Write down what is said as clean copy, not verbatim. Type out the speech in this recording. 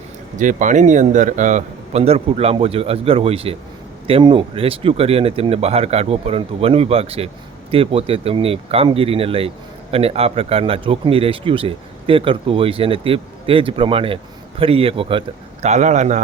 જે પાણીની અંદર 15 ફૂટ લાંબો જે અજગર હોય છે તેમનું રેસ્ક્યુ કરી અને તેમને બહાર કાઢવો, પરંતુ વન વિભાગ છે તે પોતે તેમની કામગીરીને લઈ અને આ પ્રકારના જોખમી રેસ્ક્યુ છે તે કરતું હોય છે. અને તે જ પ્રમાણે ફરી એક વખત તાલાળાના.